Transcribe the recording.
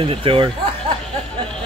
Send it to her.